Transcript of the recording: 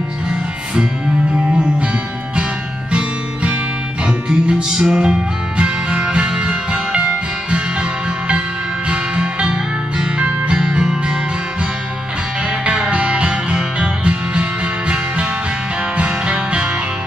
From Arkansas.